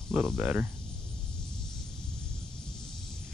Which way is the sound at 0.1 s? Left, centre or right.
Centre.